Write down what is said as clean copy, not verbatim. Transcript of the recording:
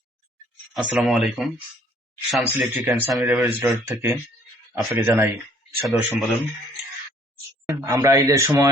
আসসালামু আলাইকুম। Shams electric and Samir average থেকে আপনাকে জানাই সাদর সম্বোধন। আমরা ঈদের সময়।